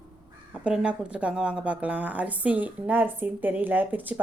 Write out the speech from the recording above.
அப்புறம் என்ன கொடுத்துருக்காங்க வாங்க பார்க்கலாம். அரிசி என்ன அரிசின்னு தெரியல, பிரித்து.